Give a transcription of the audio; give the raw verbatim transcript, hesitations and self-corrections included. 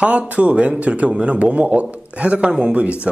How to, when to 이렇게 보면은 뭐뭐 어, 해석하는 방법이 있어.